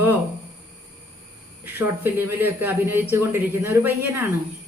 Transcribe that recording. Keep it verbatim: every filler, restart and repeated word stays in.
Short ഫിലിമിലൊക്കെ അഭിനയിച്ചു കൊണ്ടിരിക്കുന്ന ഒരു പയ്യനാണ്.